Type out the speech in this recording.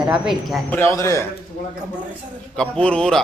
ಬೇಡಿಕೆ. ಊರು ಯಾವ್ದ್ರಿ? ಕಬ್ಬೂರ್ ಊರ.